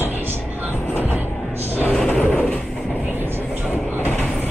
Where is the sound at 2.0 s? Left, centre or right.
Left.